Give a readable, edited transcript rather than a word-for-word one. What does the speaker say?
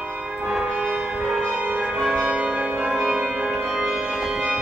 (no speech)